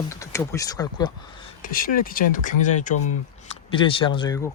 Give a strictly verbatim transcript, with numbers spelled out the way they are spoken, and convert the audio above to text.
느껴보실 수가 있고요. 이렇게 실내 디자인도 굉장히 좀 미래지향적이고.